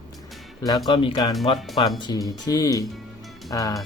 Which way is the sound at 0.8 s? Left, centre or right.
Left.